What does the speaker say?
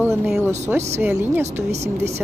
Солений лосось, своя лінія 180.